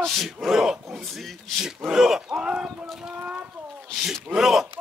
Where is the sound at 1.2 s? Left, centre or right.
Centre.